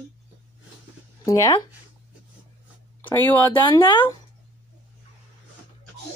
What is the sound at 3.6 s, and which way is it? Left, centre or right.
Speech, centre.